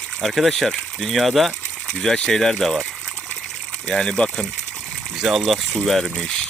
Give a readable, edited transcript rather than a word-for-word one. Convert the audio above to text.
Arkadaşlar, dünyada güzel şeyler de var. Yani bakın, bize Allah su vermiş.